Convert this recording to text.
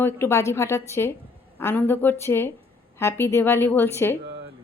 একটু বাজি ফাটাচ্ছে, আনন্দ করছে, হ্যাপি দেওয়ালি বলছে।